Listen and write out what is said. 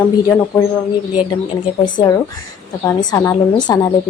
Video নকৰিব বুলি একদম এনেকৈ কৈছে আৰু। তাৰপৰা আমি চানা ল'লোঁ, চানা লৈ।